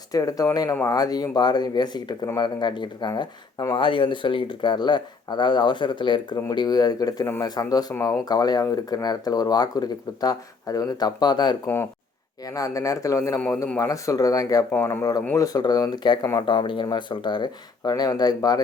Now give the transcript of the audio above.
First எடுத்தோடனே நம்ம ஆதியும் பாரதியும் பேசிக்கிட்டு இருக்கிற மாதிரி தான் காட்டிக்கிட்டு இருக்காங்க. நம்ம ஆதி வந்து சொல்லிக்கிட்டு இருக்காருல்ல, அதாவது அவசரத்தில் இருக்கிற முடிவு, அதுக்கடுத்து நம்ம சந்தோஷமாகவும் கவலையாகவும் இருக்கிற நேரத்தில் ஒரு வாக்குறுதி கொடுத்தா அது வந்து தப்பாக தான் இருக்கும். ஏன்னா அந்த நேரத்தில் வந்து நம்ம வந்து மனசு சொல்கிறத தான் கேட்போம், நம்மளோட மூளை சொல்கிறத வந்து கேட்க மாட்டோம் அப்படிங்கிற மாதிரி சொல்கிறாரு. உடனே வந்து அதுக்கு பாரதி.